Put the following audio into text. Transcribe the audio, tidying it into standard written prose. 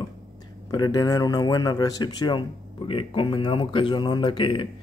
Para tener una buena recepción, porque convengamos que son ondas que